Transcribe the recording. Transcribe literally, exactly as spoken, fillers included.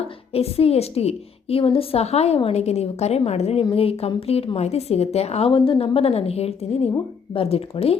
S C S T ಈ ಒಂದು ಸಹಾಯವಾಣಿಗೆ ನೀವು ಕರೆ ಮಾಡಿದ್ರೆ ನಿಮಗೆ ಈ ಕಂಪ್ಲೀಟ್ ಮಾಹಿತಿ ಸಿಗುತ್ತೆ. ಆ ಒಂದು ನಂಬರ್ನ ನಾನು ಹೇಳ್ತೀನಿ, ನೀವು ಬರೆದಿಟ್ಕೊಳ್ಳಿ.